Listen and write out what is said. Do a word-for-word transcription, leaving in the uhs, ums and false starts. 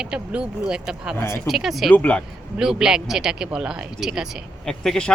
একটা blue blue একটা ভাব আছে, ঠিক আছে, blue black, blue black যেটাকে বলা হয়, ঠিক আছে। এক থেকে।